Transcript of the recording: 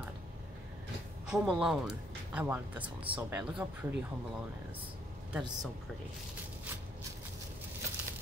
Home Alone. I wanted this one so bad. Look how pretty Home Alone is. That is so pretty.